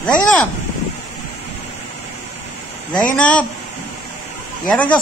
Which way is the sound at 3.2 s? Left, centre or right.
Centre.